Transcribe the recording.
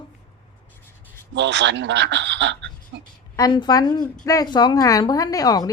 บ่ฝันว่า อันฝันเลข 25 บ่ทันได้ออก